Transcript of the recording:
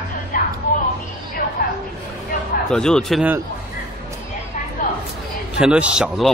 这就是天天天天想，知道。